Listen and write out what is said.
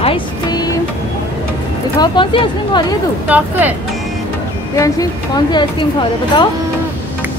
Ice cream दिखाओ, कौन सी ice cream खा रही है तू? चॉकलेट। प्रियांशी कौन सी आइसक्रीम खा रही है बताओ?